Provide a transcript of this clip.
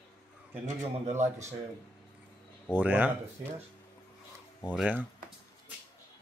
Καινούριο μοντελάκι σε Ωραία. Απευθείας. Ωραία.